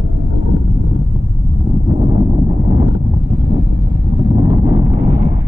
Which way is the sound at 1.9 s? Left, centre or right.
Centre.